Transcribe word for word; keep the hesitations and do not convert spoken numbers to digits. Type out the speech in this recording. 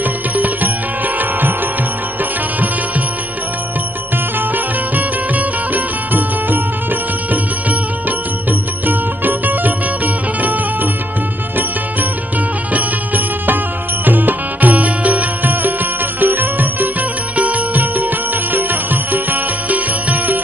(no speech)